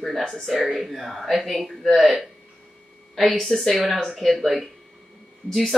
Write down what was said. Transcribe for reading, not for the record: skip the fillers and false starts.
Necessary. Yeah. I think that I used to say when I was a kid, like, do